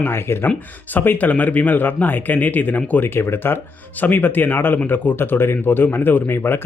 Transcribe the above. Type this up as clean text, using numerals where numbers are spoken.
சபாநாயகரிடம் சபைத் தலைவர் பிமல் ரத்நாயக்க நேற்றைய தினம் கோரிக்கை விடுத்தார். சமீபத்திய நாடாளுமன்ற கூட்டத்தொடரின் போது மனித உரிமை வழக்கு.